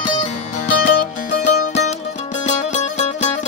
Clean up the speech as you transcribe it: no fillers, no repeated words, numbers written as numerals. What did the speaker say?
(no speech)